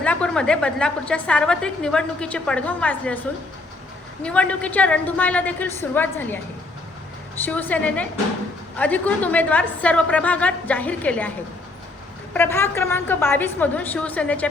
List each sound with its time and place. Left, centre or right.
0.0 s a woman's voice: centre
4.2 s a woman's voice: centre
7.4 s a woman's voice: centre
12.3 s a woman's voice: centre